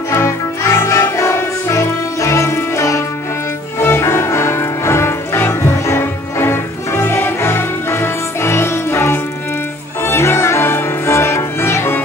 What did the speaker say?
A dědoušek jen dvě. Jedno jabko, budeme mít stejně. Měla Měla.